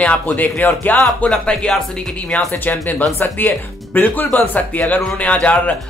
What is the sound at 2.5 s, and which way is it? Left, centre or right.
Speech, left.